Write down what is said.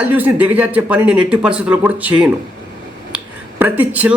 వాల్యూస్ని దిగజార్చే పని నేను ఎట్టి పరిస్థితుల్లో కూడా చేయను. ప్రతి చిల్ల